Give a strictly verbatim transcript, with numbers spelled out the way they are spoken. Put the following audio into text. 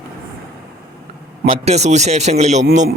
മറ്റ് സുവിശേഷങ്ങളിലൊന്നും.